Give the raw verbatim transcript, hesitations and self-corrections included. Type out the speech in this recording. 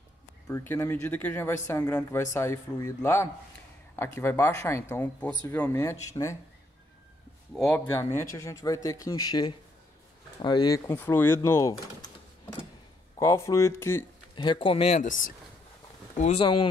Porque na medida que a gente vai sangrando, que vai sair fluido lá, aqui vai baixar. Então, possivelmente, né? Obviamente, a gente vai ter que encher aí com fluido novo. Qual fluido que recomenda-se? Usa um.